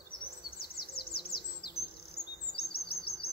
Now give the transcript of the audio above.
(no speech)